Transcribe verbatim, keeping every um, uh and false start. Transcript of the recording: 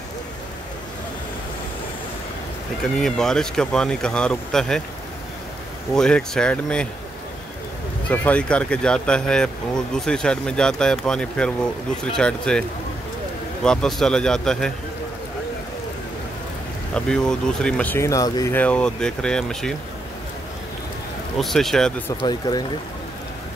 लेकिन ये बारिश का पानी कहाँ रुकता है, वो एक साइड में सफाई करके जाता है, वो दूसरी साइड में जाता है पानी, फिर वो दूसरी साइड से वापस चला जाता है। अभी वो दूसरी मशीन आ गई है, वो देख रहे हैं मशीन, उससे शायद सफाई करेंगे।